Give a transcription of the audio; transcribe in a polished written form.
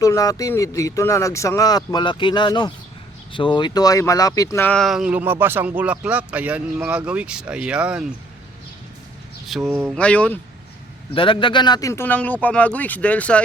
Natin dito na nagsanga at malaki na, no. So ito ay malapit nang lumabas ang bulaklak. Ayan mga gawiks, ayan. So ngayon, dadagdagan natin to ng lupa mga gawiks dahil sa